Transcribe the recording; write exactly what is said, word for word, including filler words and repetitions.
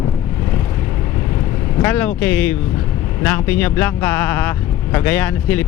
Callao Cave ng Peñablanca, Cagayan, Philippines.